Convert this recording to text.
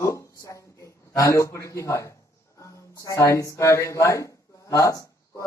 Sin A. তাহলে উপরে কি হয়? Sin square A by plus.